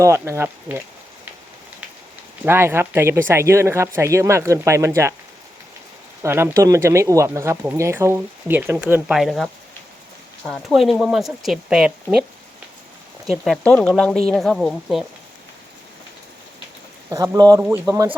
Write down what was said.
อดนะครับเนี่ย ได้ครับ แต่อย่าไปใส่เยอะนะครับ ใส่เยอะมากเกินไปมันจะ ลำต้นมันจะไม่อวบนะครับ ผมอย่าให้เขาเบียดกันเกินไปนะครับ ถ้วยหนึ่งประมาณสัก7-8 เม็ด7-8 ต้นกำลังดีนะครับ ผมเนี่ย นะครับ รอดูอีกประมาณ